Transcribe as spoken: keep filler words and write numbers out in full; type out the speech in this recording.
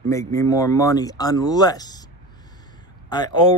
Make me more money unless I already